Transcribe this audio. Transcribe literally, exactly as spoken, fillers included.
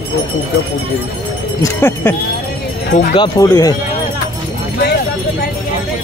फुग्गा फूट गई। फुग्गा फूट गए।